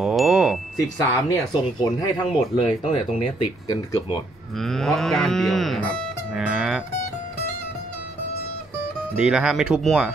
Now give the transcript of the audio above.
13เนี่ยส่งผลให้ทั้งหมดเลยตั้งแต่ตรงนี้ติดกันเกือบหมดเพราะก้านเดียวนะครับ นะ ดีแล้วฮะไม่ทุบมั่ว